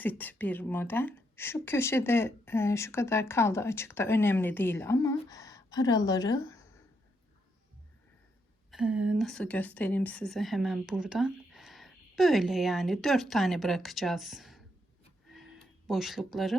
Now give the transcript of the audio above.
Basit bir model. Şu köşede şu kadar kaldı açıkta, önemli değil ama araları nasıl göstereyim size hemen buradan. Böyle yani 4 tane bırakacağız boşlukları.